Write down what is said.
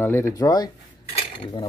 Let it dry. We're gonna